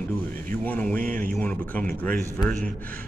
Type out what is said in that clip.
Do it. If you want to win and you want to become the greatest version